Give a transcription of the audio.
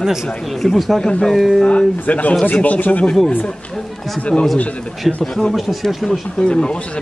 זה מוזכר גם בארץ תוהו ובוהו, הסיפור הזה, שהתפתחה ממש תעשייה שלמה של תיירות.